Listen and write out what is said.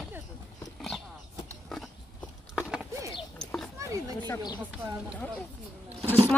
Смотри на нее, какая она спортивная.